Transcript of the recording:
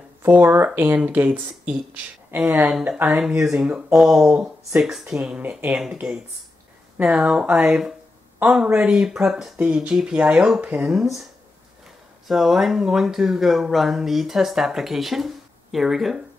4 AND gates each. And I'm using all 16 AND gates. Now, I've already prepped the GPIO pins, so I'm going to go run the test application. Here we go.